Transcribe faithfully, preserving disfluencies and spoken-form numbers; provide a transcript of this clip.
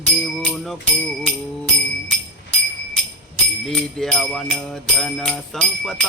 देऊ नको. दिली देवानं धन संपदा.